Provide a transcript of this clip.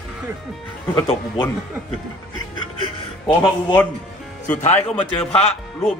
มาตกอุบล พอมาอุบลสุดท้ายก็มาเจอพระรูป